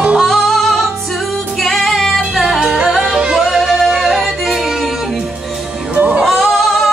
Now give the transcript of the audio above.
Altogether worthy. You're all.